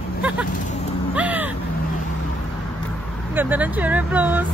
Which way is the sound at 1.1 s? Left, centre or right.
Centre.